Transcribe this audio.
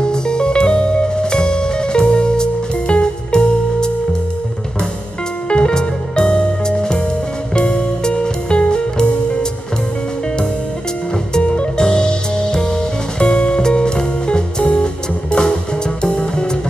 (no speech)